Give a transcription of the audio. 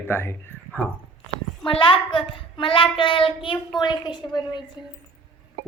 आहे. हां. मला कळेल की पोळी कशी बनवायची.